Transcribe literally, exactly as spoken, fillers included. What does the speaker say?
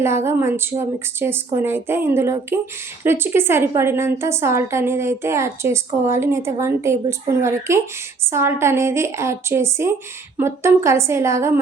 ఇలాగా మంచిగా మిక్స్ చేసుకొని అయితే ఇందులోకి రుచికి సరిపడినంత సాల్ట్ అనేది అయితే యాడ్ చేసుకోవాలి. నేనైతే one table spoon వరకు సాల్ట్ అనేది యాడ్ చేసి మొత్తం కలిసేలాగా.